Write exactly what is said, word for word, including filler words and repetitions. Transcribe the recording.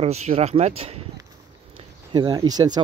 Рәхмәт. Исән сау.